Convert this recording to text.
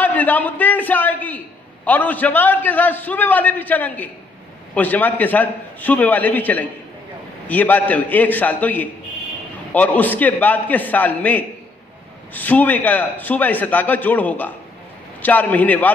निजामुद्दीन से आएगी और उस जमात के साथ सूबे वाले भी चलेंगे, उस जमात के साथ सूबे वाले भी चलेंगे। ये बात है, एक साल तो ये, और उसके बाद के साल में सूबे का, सूबा सतह का जोड़ होगा। 4 महीने बाद।